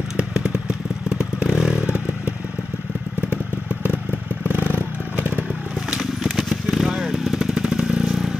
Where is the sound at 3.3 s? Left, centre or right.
Right.